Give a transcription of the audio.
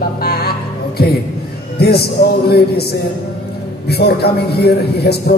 Bapak. Okay, this old lady said, before coming here, he has problem.